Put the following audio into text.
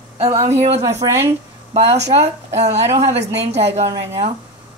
I'm here with my friend, Bioshock. I don't have his name tag on right now.